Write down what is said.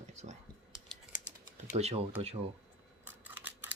สวย ตัวโชว์ตัวโชว์